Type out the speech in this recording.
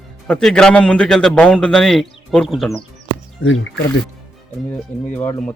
ప్రతి గ్రామం ముందుకెళ్తే బాగుంటుందని కోరుకుంటున్నాం. Very good. 8 వార్డులు.